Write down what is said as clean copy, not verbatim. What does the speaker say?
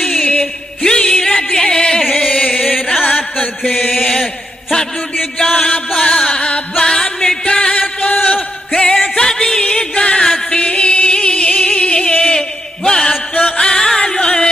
کير جي رات کي سڏ ڏجان بابا مٺا توکي سڏينداسين. وقت آيو.